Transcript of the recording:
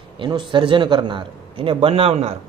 એનું સર્જન કરનાર, એને બનાવનાર.